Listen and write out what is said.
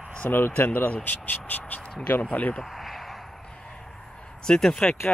Så när du tänder där så går de på allihopa. Så lite en fräck grej.